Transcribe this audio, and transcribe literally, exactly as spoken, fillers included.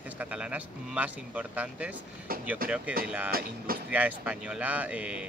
Catalanas más importantes, yo creo que de la industria española. Eh,